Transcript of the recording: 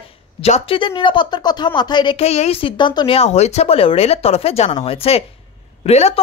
যাত্রীদের নিরাপত্তার কথা মাথায় রেখেই এই সিদ্ধান্ত নেওয়া হয়েছে বলেও রেলের তরফে জানানো হয়েছে। রেলের।